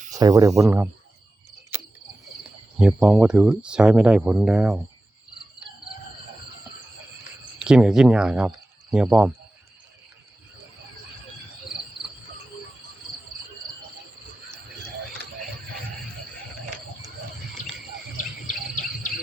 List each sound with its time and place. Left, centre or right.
0.1 s speech: centre
2.7 s speech: centre
7.6 s speech: centre
18.4 s cricket: left